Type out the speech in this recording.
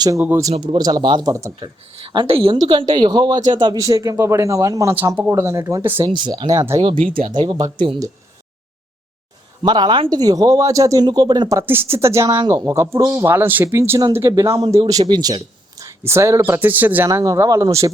శంకు కోసినప్పుడు కూడా చాలా బాధపడుతుంటాడు. అంటే ఎందుకంటే యెహోవా చేత అభిషేకింపబడిన వాడిని మనం చంపకూడదు అనేటువంటి సెన్స్ అనే ఆ దైవ భీతి, ఆ దైవ భక్తి ఉంది. మరి అలాంటిది యెహోవా చేత ఎన్నుకోబడిన ప్రతిష్ఠిత జనాంగం, ఒకప్పుడు వాళ్ళని శపించినందుకే బిలాముని దేవుడు శపించాడు. ఇశ్రాయేలు ప్రతిష్ఠిత జనాంగం రా, వాళ్ళను.